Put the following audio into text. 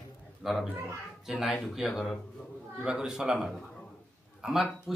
ল'ৰাবিলাকক যে নাই, দুখীয়া ঘৰৰ, কিবা কৰি চলাম। আৰু আমাক।